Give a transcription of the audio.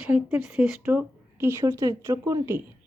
সাহিত্যের শ্রেষ্ঠ কিশোর চরিত্র কোনটি?